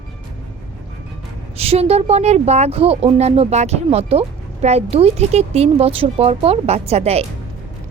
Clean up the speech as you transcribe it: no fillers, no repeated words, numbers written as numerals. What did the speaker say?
সুন্দরবনের বাঘও অন্যান্য বাঘের মতো প্রায় 2 থেকে 3 বছর পর পর বাচ্চা দেয়।